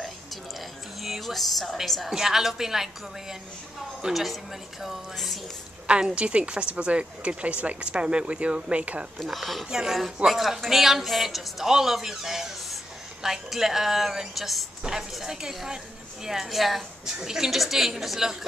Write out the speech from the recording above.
Didn't you? You She was so upset. Yeah, I love being like grubby and but dressing really cool and. And do you think festivals are a good place to like experiment with your makeup and that kind of thing? Yeah, Makeup, neon paint just all over your face, like glitter and just everything. It's like gay pride, isn't it? Yeah. Yeah. You can just look.